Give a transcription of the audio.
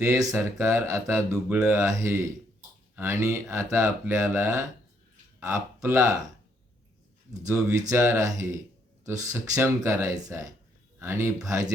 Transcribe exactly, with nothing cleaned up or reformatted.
ते सरकार आता दुबळं आहे आणि आता आपल्याला आपला जो विचार आहे तो सक्षम करायचा आहे आणि भाजप.